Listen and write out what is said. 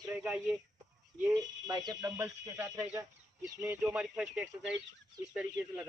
रहेगा ये bicep dumbbells के साथ रहेगा। इसमें जो हमारी फर्स्ट एक्सरसाइज इस तरीके से लगा।